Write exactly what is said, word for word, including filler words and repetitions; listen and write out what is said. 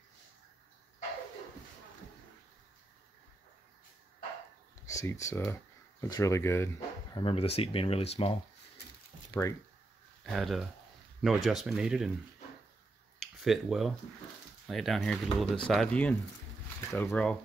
Seats uh, looks really good. I remember the seat being really small. Brake had uh, no adjustment needed and fit well. Lay it down here, get a little bit of side view, and get the overall.